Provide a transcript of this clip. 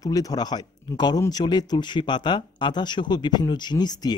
তুলে ধরা হয়। গরম জলে তুলসী পাতা, আদা সহ বিভিন্ন জিনিস দিয়ে।